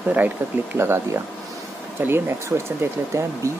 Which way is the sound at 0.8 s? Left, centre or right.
Right.